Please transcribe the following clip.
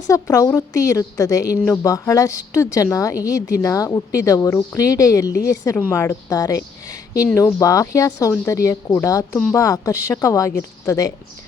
ಪ್ರವೃತ್ತಿ ಇರುತ್ತದೆ. ಇನ್ನು ಬಹಳಷ್ಟು ಜನ ಈ ದಿನ ಹುಟ್ಟಿದವರು ಕ್ರೀಡೆಯಲ್ಲಿ ಹೆಸರು ಮಾಡುತ್ತಾರೆ. ಇನ್ನು ಬಾಹ್ಯ ಸೌಂದರ್ಯ ಕೂಡ ತುಂಬ ಆಕರ್ಷಕವಾಗಿರುತ್ತದೆ.